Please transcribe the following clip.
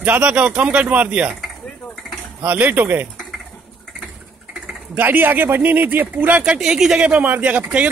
ज्यादा कम कट मार दिया। हाँ, लेट हो गए। गाड़ी आगे बढ़नी नहीं चाहिए, पूरा कट एक ही जगह पे मार दिया। चाहिए।